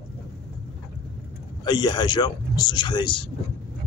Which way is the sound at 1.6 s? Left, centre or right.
Centre.